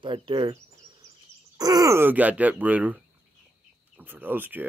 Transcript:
Right there. Got that brooder for those chicks.